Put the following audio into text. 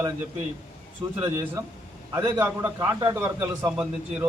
చెప్పి సూచన చేసినాం. అదే కాకుండా కాంట్రాక్ట్ వర్కర్లకు సంబంధించి.